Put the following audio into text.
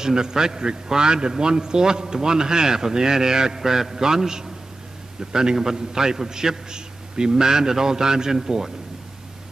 In effect required that 1/4 to 1/2 of the anti-aircraft guns, depending upon the type of ships, be manned at all times in port.